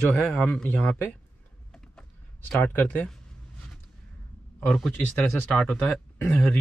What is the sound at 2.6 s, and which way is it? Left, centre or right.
Speech, left.